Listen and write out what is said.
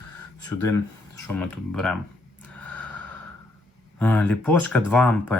Сюди, що ми тут беремо? Ліпошка 2 ампери.